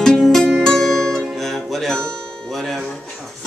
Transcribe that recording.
Whatever, whatever.